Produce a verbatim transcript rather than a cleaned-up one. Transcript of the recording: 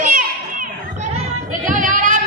जाओ यार आप।